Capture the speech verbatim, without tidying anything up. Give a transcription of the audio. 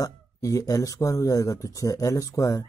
ये L square हो जाएगा तो छः एल स्क्वायर।